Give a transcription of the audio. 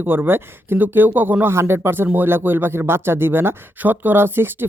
করবে, কিন্তু কেউ কখনো 100% মহিলা কোয়েল পাখির বাচ্চা দিবে না। শতকরা 60।